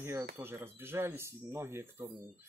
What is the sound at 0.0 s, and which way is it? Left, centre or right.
Speech, right.